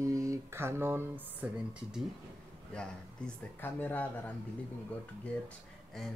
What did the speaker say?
Canon 70D. Yeah, this is the camera that I'm believing God to get, and